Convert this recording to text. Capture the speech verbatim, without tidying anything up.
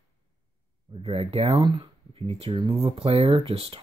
or drag down. If you need to remove a player, just